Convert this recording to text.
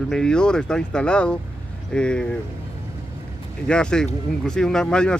El medidor está instalado, ya hace inclusive más de una